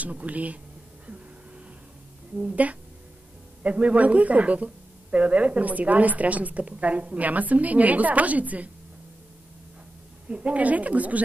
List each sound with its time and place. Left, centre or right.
0.0 s speech: right
2.5 s speech: right
10.2 s speech: right